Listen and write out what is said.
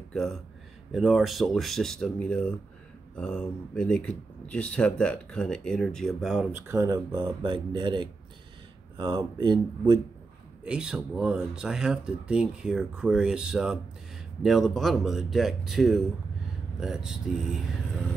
In our solar system, you know, and they could just have that kind of energy about them. It's kind of magnetic. And with Ace of Wands, I have to think here, Aquarius. Now the bottom of the deck too, that's the